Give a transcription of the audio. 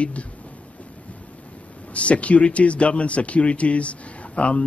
Securities, government securities.